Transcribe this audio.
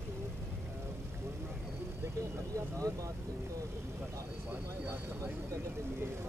देखिए, अभी आप ये बात तो।